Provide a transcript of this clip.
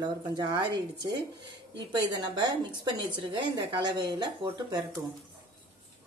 கொஞ்சம் ஆறிடுச்சு. இப்போ இதை நம்ம மிக்ஸ் பண்ணி வச்சுருக்க இந்த கலவையில் போட்டு பெரட்டுவோம்.